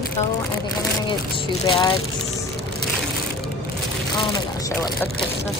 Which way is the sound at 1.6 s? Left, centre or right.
Centre.